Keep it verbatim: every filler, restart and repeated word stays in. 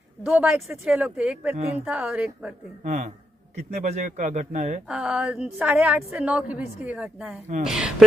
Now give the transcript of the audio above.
दो बाइक से छह लोग थे, एक पर तीन था और एक पर तीन। हाँ, कितने बजे का घटना है? साढ़े आठ से नौ के बीच की घटना है। हाँ।